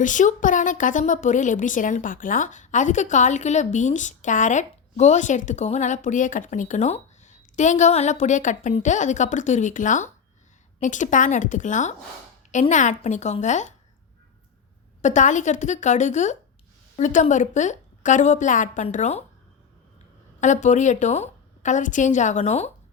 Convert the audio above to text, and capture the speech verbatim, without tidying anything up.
ஒரு சூப்பரான கதம்ப பொரியல் எப்படி செய்யலான்னு பார்க்கலாம். அதுக்கு கால் kilo beans, carrot, கோஸ் எடுத்துக்கோங்க. நல்லா பொடியாக கட் பண்ணிக்கணும். தேங்காவும் நல்லா பொடியாக கட் பண்ணிவிட்டு அதுக்கப்புறம் துருவிக்கலாம். நெக்ஸ்ட்டு பேன் எடுத்துக்கலாம். எண்ணெய் ஆட் பண்ணிக்கோங்க. இப்போ தாளிக்கிறதுக்கு கடுகு, உளுத்தம்பருப்பு, கருவேப்பிலை ஆட் பண்ணுறோம். நல்லா பொரியட்டும், கலர் சேஞ்ச் ஆகணும்.